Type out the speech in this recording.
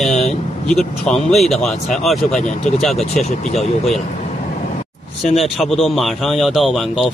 一个床位的话才20块钱，这个价格确实比较优惠了。现在差不多马上要到晚高。